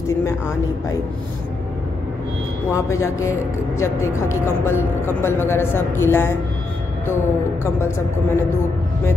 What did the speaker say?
दिन मैं आ नहीं पाई। वहाँ पे जाके जब देखा कि कंबल वगैरह सब गीला है, तो कंबल सबको मैंने धूप में।